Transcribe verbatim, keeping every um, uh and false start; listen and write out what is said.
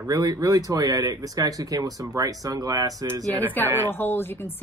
Really, really toyetic. This guy actually came with some bright sunglasses. Yeah, he's got little holes you can see.